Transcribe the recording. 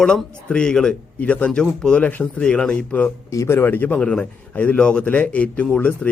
സ്ത്രീകൾ, 25-30 ലക്ഷം സ്ത്രീകളാണ് ഈ പരിപാടിക്ക് പങ്കെടുക്കണത്. അതായത് ലോകത്തിലെ ഏറ്റവും കൂടുതൽ സ്ത്രീ.